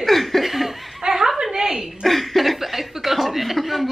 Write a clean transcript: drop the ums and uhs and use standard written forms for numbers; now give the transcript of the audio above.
I have a name. I've forgotten it.